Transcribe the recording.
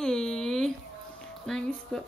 Ih, nangis, Bu.